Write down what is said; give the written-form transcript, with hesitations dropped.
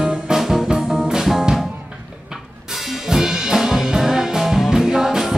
New York.